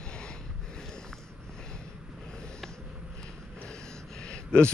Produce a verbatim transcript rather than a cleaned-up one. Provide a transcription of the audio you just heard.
This